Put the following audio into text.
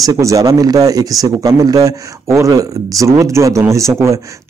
हिस्से को ज़्यादा मिल रहा है, एक हिस्से को कम मिल रहा है और ज़रूरत जो है दोनों हिस्सों को है।